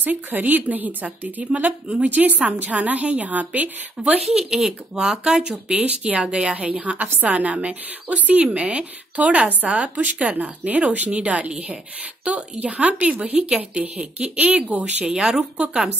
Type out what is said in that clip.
खरीद नहीं सकती थी। मतलब मुझे समझाना है यहाँ पे वही एक वाका जो पेश किया गया है यहाँ अफसाना में, उसी में थोड़ा सा पुष्करनाथ ने रोशनी डाली है। तो यहाँ पे वही कहते हैं कि एक गोशे या रुख को कम।